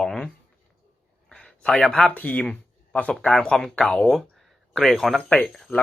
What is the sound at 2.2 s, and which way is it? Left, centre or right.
Speech, left.